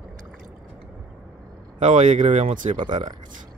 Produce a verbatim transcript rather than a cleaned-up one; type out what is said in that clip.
დავაი ეგრევე ამოწიე პატარა კაც.